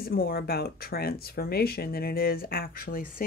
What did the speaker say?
More about transformation than it is actually